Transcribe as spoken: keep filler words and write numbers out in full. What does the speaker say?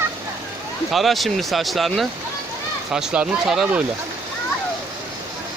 Tara şimdi saçlarını. Saçlarını tara böyle.